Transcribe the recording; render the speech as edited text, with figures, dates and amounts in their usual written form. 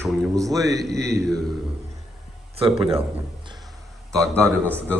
Шовні вузли, і це понятно. Так, далі у нас іде.